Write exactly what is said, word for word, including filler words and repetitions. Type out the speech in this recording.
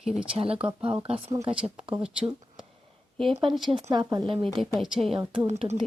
ఇది చాలా గొప్ప అవకాశంగా చెప్పుకోవచ్చు. ఏ పని చేసినా ఆ పనుల మీదే పైచేయి అవుతూ ఉంటుంది.